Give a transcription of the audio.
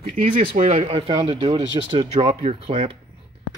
The easiest way I found to do it is just to drop your clamp.